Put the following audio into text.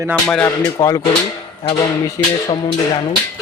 এই নাম্বারে আপনি কল করুন এবং মেশিনের সম্বন্ধে জানুন।